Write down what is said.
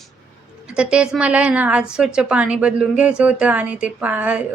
तर तेच मला आहे ना आज स्वच्छ पाणी बदलून घ्यायचं होतं आणि ते.